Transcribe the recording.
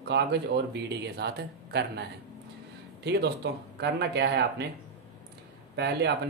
कागज़ और बीड़ी के साथ करना है। ठीक है दोस्तों, करना क्या है, आपने पहले आपने।